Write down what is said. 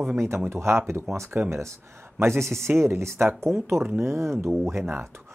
Movimenta muito rápido com as câmeras, mas esse ser ele está contornando o Renato.